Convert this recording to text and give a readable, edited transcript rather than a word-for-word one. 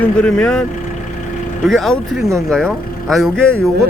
그러면 요게 outrigger인가요? 아, 요게 요거.